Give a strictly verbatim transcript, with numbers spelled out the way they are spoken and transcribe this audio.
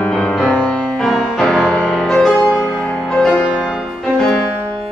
(no speech)